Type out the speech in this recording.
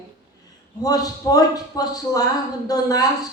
Господь послав до нас.